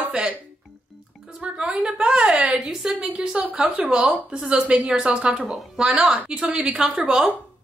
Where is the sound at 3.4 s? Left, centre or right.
Right.